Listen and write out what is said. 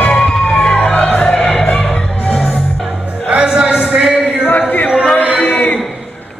As I stand here before you,